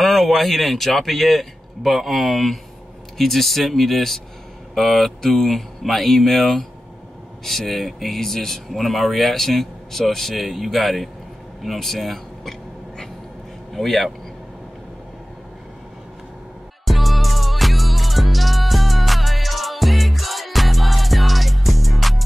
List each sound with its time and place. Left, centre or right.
0.0 s a man's voice: centre
13.7 s a man's voice: centre
16.8 s music: centre